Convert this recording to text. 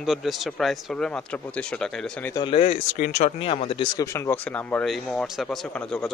সুন্দর ড্রেসটার প্রাইস পড়বে মাত্র 2500 টাকা। এই ড্রেসটা নিতে হলে স্ক্রিনশট নিয়ে আমাদের ডিসক্রিপশন বক্সে নাম্বারে ইমো হোয়াটসঅ্যাপ আছে, ওখানে যোগাযোগ।